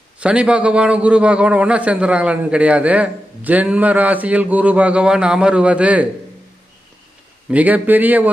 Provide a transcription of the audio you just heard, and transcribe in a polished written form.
சனி பகவானும் குரு பகவானும் ஒன்றா சேர்ந்துடுறாங்களான்னு கிடையாது. ஜென்ம ராசியில் குரு பகவான் அமருவது மிகப்பெரிய.